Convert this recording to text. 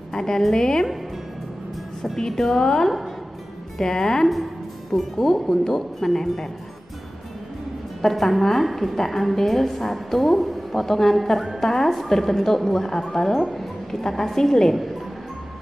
Ada lem, spidol, dan buku untuk menempel. Pertama, kita ambil satu potongan kertas berbentuk buah apel, kita kasih lem.